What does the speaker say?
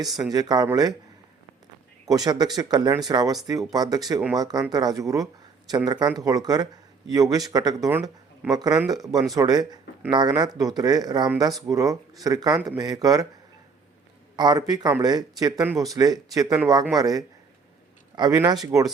Sanjay Kalmale, कोषाध्यक्ष कल्याण श्रावस्ती, उपाध्यक्ष Umakant Rajguru, Chandrakant Holkar, Yogesh कटकधोंड, Makarand Bansode, Nagnath Dhotre, Ramdas Gurav, Shrikant Mehkar, RP Kamble, Chetan Bhosale, Chetan Waghmare, Avinash Godse.